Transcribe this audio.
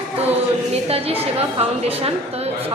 তো নেতাজি সেবা ফাউন্ডেশন তো।